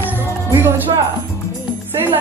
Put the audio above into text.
We gonna try. Say like.